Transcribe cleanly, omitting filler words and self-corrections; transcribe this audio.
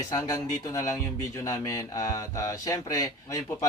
Hanggang dito na lang yung video namin at syempre, ngayon po pa.